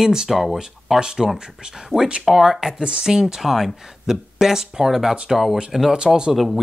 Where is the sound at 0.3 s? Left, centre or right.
Centre.